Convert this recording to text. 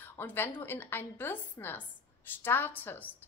Und wenn du in ein Business startest,